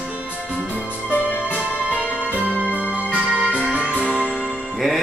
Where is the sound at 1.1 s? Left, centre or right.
Left.